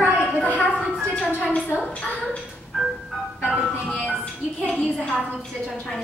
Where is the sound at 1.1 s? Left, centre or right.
Left.